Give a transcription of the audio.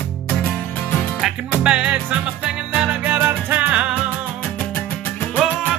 Packing my bags, I'm a thinking that I get out of town. Oh,